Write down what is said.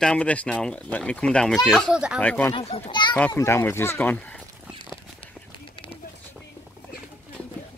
Down with this now. Let me come down with you. I'll hold it, Right, go on. I'll hold it. I'll come down with you. Go on.